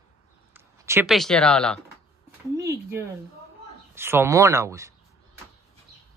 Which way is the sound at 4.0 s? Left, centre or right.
Centre.